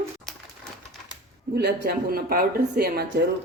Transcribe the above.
ગુલાબજાંબુનો powder છે, એમાં જરૂર.